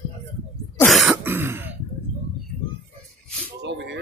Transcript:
Over here.